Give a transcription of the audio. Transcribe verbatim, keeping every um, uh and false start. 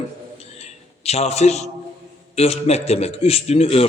Kafir örtmek demek. Üstünü ört.